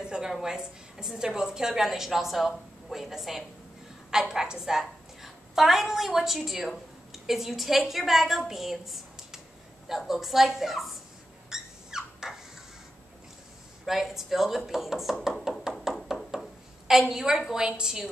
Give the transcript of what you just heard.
Kilogram of rice. And since they're both kilogram, they should also weigh the same. I'd practice that. Finally, what you do is you take your bag of beans that looks like this, right? It's filled with beans. And you are going to